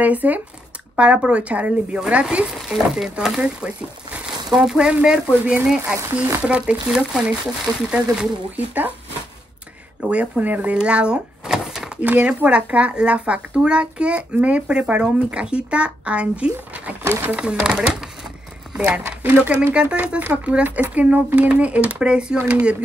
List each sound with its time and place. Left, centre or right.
0.0 s a child's voice: right
2.4 s speech: centre
3.3 s speech: right
5.4 s a child's voice: right
8.5 s a child's voice: right
10.0 s a child's voice: right
10.4 s speech: right
10.7 s speech: right
12.0 s a child's voice: right